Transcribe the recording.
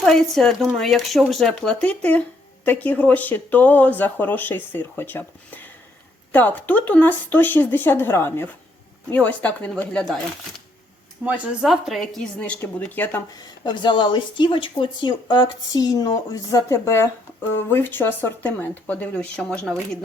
Думаю, якщо вже платити такі гроші, то за хороший сир хоча б. Так, тут у нас 160 грамів. І ось так він виглядає. Може, завтра якісь знижки будуть. Я там взяла листівочку цю акційну за тебе, вивчу асортимент. Подивлюсь, що можна вигідно.